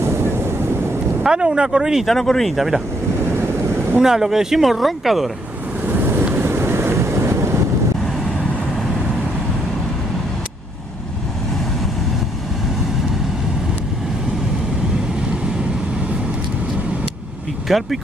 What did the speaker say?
Ah, no, una corvinita, una corvinita, mirá. Una, lo que decimos, roncadora. Picar.